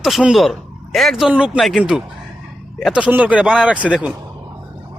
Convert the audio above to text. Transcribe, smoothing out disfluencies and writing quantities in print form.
এত সুন্দর, একজন লোক নাই কিন্তু এত সুন্দর করে বানায় রাখছে দেখুন।